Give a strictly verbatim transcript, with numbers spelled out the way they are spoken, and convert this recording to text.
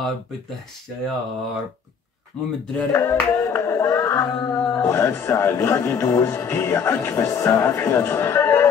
ربي تحشى يا ربي. المهم الدراري، وهاد الساعة اللي غادي يدوز هي أكبر ساعة في حياته.